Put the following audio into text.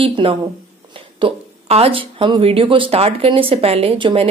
ना हो। तो आज हम वीडियो को स्टार्ट करने से पहले जो मैंने